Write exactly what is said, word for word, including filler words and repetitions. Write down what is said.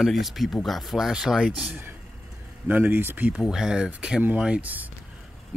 None of these people got flashlights. None of these people have chem lights.